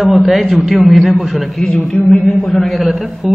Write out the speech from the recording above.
होता है झूठी उम्मीद में खुश होना। किसी झूठी उम्मीद में खुश होना क्या कहलाता है?